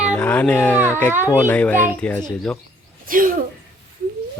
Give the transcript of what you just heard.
અને આને કંઈક ફોન આવ્યા એમ થયા છે જો.